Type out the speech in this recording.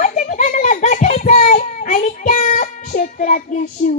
ठिकाणाला गाठायचंय आणि त्या क्षेत्रातील शिव.